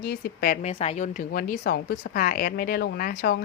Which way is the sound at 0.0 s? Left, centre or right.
Left.